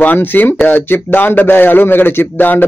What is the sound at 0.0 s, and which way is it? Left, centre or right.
A man's voice, left.